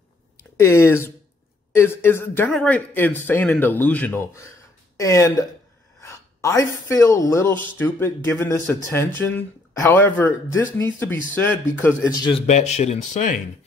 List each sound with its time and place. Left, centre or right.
0.4 s speech: centre; by 13.4 s left